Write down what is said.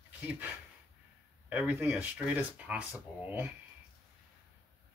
Keep everything as straight as possible.